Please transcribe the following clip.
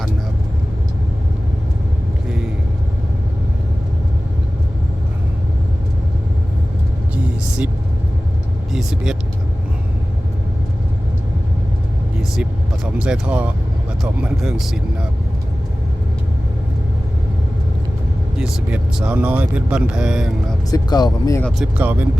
นะครับ ที่ 20 21ครับ20ปฐมไซท่อปฐมบันเทิงศิลป์นะครับ21สาวน้อยเพชรบ้านแพงนะครับ19ก็มีครับ19เป็น